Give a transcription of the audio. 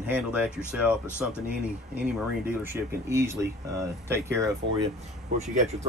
Handle that yourself. It's something any marine dealership can easily take care of for you. Of course, you got your